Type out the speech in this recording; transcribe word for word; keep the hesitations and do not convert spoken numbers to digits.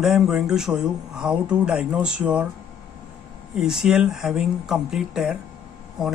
Today I am going to show you how to diagnose your A C L having complete tear on.